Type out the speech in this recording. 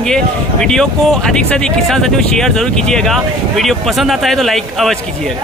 Video को अधिक से अधिक किसान साथियों शेयर जरूर कीजिएगा। वीडियो पसंद आता है तो लाइक अवश्य कीजिएगा।